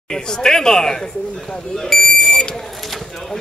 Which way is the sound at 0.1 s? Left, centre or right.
Centre.